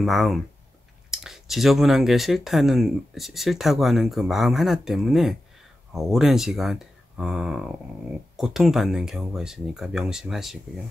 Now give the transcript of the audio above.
마음, 지저분한 게 싫다고 하는 그 마음 하나 때문에 오랜 시간 고통받는 경우가 있으니까 명심하시고요.